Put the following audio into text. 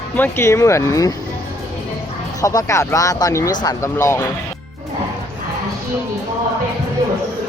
เมื่อกี้เหมือน เขาประกาศว่าตอนนี้มีศาลจำลอง สายอาชีพนี้ก็เป็นประโยชน์สุด